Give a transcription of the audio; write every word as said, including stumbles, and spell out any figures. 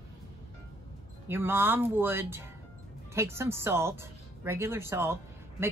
Your mom would take some salt, regular salt,